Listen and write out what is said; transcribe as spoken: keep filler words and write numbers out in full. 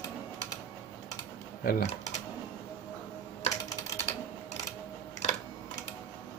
Έλα.